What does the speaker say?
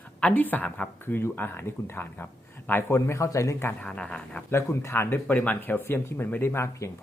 อันที่3ครับคืออยู่อาหารที่คุณทานครับ หลายคนไม่เข้าใจเรื่องการทานอาหารครับ และคุณทานด้วยปริมาณแคลเซียมที่มันไม่ได้มากเพียงพอ